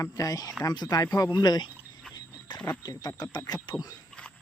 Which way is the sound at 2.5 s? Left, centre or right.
Left.